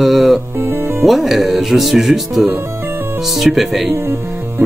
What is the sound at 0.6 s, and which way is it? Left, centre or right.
Speech, right.